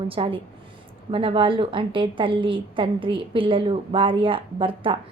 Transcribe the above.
ఉంచాలి. మన వాళ్ళు అంటే తల్లి, తండ్రి, పిల్లలు, భార్య, భర్త.